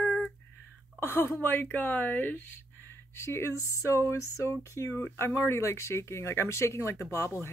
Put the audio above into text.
Oh my gosh. She is so, so cute. I'm already like shaking. Like I'm shaking like the bobblehead.